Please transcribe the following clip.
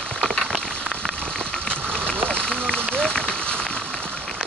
엄청난 건데?